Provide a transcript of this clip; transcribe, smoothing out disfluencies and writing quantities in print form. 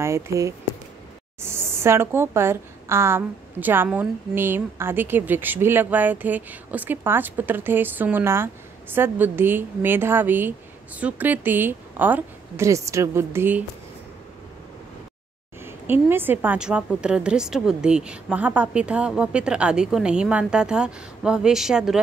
थे। सड़कों पर आम, जामुन, नीम आदि के वृक्ष भी लगवाए थे। उसके 5 पुत्र थे, सुमुना, सद्बुद्धि, मेधावी, सुकृति और धृष्टबुद्धि। इनमें से पांचवा पुत्र धृष्टबुद्धि महापापी था। वह पितृ आदि को नहीं मानता था। वह वेश्या,